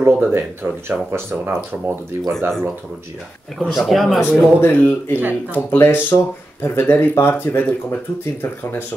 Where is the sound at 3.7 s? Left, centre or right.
Centre.